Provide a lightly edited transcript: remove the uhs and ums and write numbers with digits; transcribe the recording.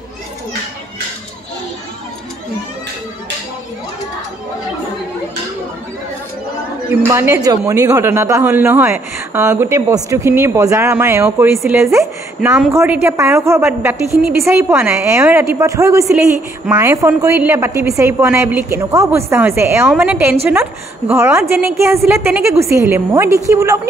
ইমানে জমনি ঘটনা এটা হ'ল নহয়, গোটেই বস্তুখিনি বজাৰ আমাৰ এওঁ কৰিছিলে যে নামঘৰত এতিয়া পায়সৰ বাতিখিনি বিচাৰি পোৱা নাই। এওঁৱে ৰাতিপুৱা থৈ গৈছিলেহি, মায়ে ফোন কৰি দিলে বাতি বিচাৰি পোৱা নাই বুলি। কেনেকুৱা অৱস্থা হৈছে, এওঁ মানে টেনশ্যনত ঘৰত যেনেকৈ আছিলে তেনেকৈ গুচি আহিলে। মই দেখি বোলো আপুনি।